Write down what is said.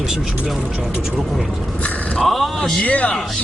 열심히 준비하는 것 중에 또 졸업 공연이죠. 아, 예.